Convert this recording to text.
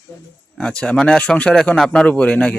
আচ্ছা, মানে আর সংসার এখন আপনার উপরেই নাকি?